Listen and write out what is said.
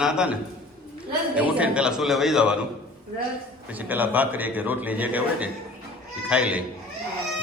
હતા ને, એ ઉઠીને પેલા સુલે વહી જવાનું, પછી પેલા ભાખરી કે રોટલી જે કઈ હોય ને એ ખાઈ લે.